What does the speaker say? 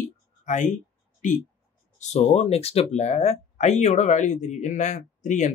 EIT. So next ஸ்டெப்பில் ஐயோட value தெரியும் என்ன? 300.